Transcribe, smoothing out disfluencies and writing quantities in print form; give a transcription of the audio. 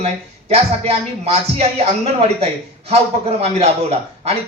नाही. त्यासाठी आम्ही माझी आई अंगणवाडीत आहे हा उपक्रम आम्ही राबवला आणि.